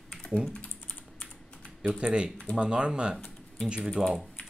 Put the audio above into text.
1. Eu terei uma norma individual.